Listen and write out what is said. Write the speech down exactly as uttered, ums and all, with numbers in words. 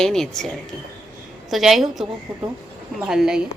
নিচ্ছে আর কি। তো যাই হোক, তবু ফুটুক, ভাল লাগে।